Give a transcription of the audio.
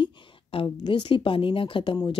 Obviously पानी ना ख़त्म हो जाए।